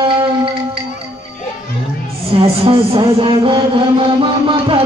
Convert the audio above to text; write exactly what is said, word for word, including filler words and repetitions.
सा सा सा ग ग म म म प।